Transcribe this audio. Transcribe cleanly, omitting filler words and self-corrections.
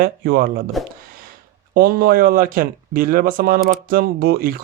Yuvarladım. Onluğa yuvarlarken birler basamağına baktım. Bu ilk.